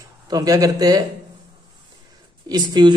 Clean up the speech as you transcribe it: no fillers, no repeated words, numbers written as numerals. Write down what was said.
तो हम क्या करते हैं, इस फ्यूज।